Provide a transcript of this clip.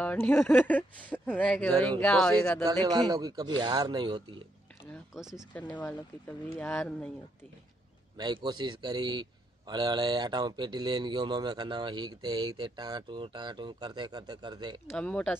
मैं के वही गाओ। कोशिश करने वालों की कभी हार नहीं होती है। हाँ, कोशिश करने वालों की कभी हार नहीं होती है। मैं कोशिश करी, हले हले आटा में पेटी लेन गयो मामे खना, हीकते हीकते टाटू टाटू करते करते करते। अब मोटा।